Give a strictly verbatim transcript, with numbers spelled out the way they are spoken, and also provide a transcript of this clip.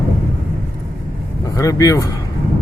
Грибів.